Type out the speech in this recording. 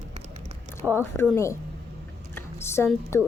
of Brunei. Santu.